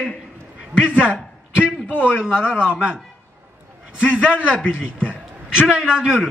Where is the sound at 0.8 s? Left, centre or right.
Centre.